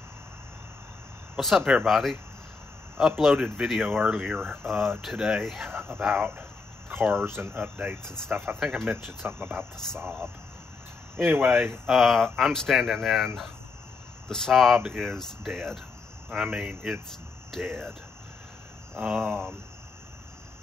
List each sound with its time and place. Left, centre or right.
1.4 s speech: centre
3.2 s speech: centre
3.8 s speech: right
4.1 s speech: centre
5.6 s speech: right
11.2 s speech: right
11.9 s speech: centre
18.9 s speech: centre